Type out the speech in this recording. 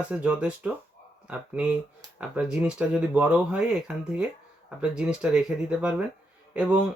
আছে যথেষ্ট। আপনি আপনার জিনিসটা যদি বড় হয় এখান থেকে আপনার জিনিসটা রেখে দিতে পারবেন। এবং